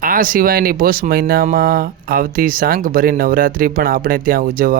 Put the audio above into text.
આ સિવાયની પોષ મહિનામાં આવતી સાંગભરી નવરાત્રિ પણ આપણે ત્યાં ઉજવવા.